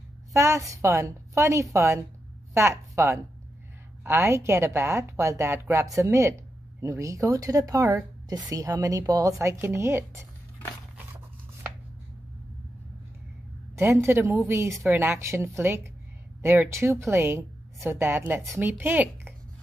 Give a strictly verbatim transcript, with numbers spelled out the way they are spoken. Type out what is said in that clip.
Fast fun, funny fun, fat fun. I get a bat while Dad grabs a mitt, and we go to the park to see how many balls I can hit. Then to the movies for an action flick. There are two playing, so Dad lets me pick.